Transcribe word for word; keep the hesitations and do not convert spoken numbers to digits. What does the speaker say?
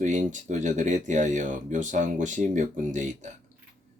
그리스도인 지도자들에 대하여 묘사한 곳이 몇 군데 있다.